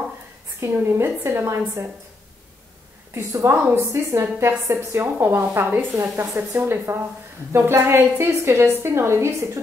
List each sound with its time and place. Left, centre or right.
0.6 s a woman's voice: right
3.2 s a woman's voice: right